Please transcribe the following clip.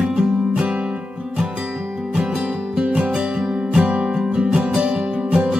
(no speech)